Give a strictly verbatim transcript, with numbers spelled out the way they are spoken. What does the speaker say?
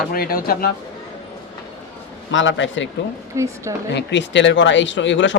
তারপরে এটা হচ্ছে আপনার মালা টাইপসের একটু ক্রিস্টাল। হ্যাঁ, ক্রিস্টালের করা। এই এগুলো সব।